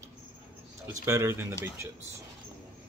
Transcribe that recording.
It's better than the beet chips.